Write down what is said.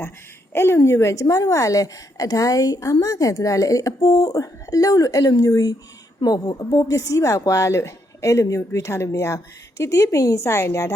အဲ့လိုမျိုးပဲကျမတို့ကလည်းအတိုင်းအာမခံဆိုတာလည်းအပိုအလုပ်လို့အဲ့လိုမျိုးကြီးမဟုတ်ဘူးအပိုပစ္စည်းပါကွာလို့အဲ့လိုမျိုးတွေးထားလို့မရဘူး။ဒီသီးပင်ကြီးစိုက်နေတာ။